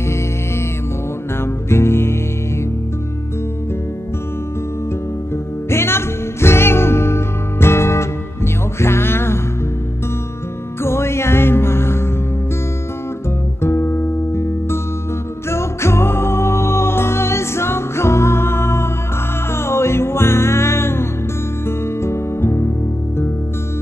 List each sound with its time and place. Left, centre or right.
1.4 s music: left
5.7 s music: left
10.8 s music: left
13.6 s music: left